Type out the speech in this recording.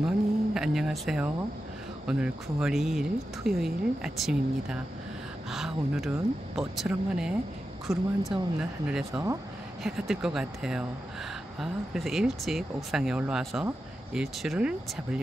Morning, 안녕하세요. 오늘 9월 2일 토요일 아침입니다. 오늘은 모처럼 만에 구름 한 점 없는 하늘에서 해가 뜰 것 같아요. 그래서 일찍 옥상에 올라와서 일출을 잡으려고.